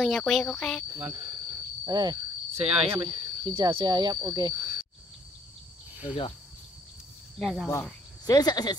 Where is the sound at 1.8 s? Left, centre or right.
Right.